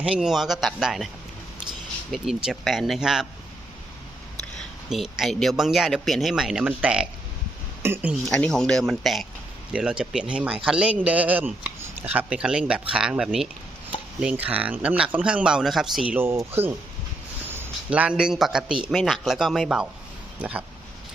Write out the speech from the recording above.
ให้งัวก็ตัดได้นะครับ Made in Japan นะครับ นี่ไอเดี๋ยวบางย่าเดี๋ยวเปลี่ยนให้ใหม่นะมันแตก อันนี้ของเดิมมันแตก เดี๋ยวเราจะเปลี่ยนให้ใหม่คันเร่งเดิมนะครับ เป็นคันเร่งแบบค้างแบบนี้ เร่งค้างน้ำหนักค่อนข้างเบานะครับ4โลครึ่ง ลานดึงปกติไม่หนักแล้วก็ไม่เบานะครับ